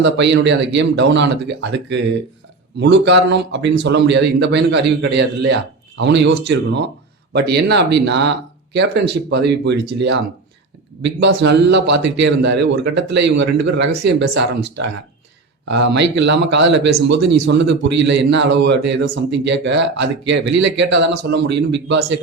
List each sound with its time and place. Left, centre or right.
0.0 s a man's voice: right
11.0 s a man's voice: right
18.6 s speech: right
18.9 s a man's voice: right